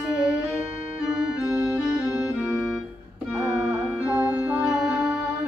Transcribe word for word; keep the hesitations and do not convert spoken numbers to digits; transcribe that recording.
আহা।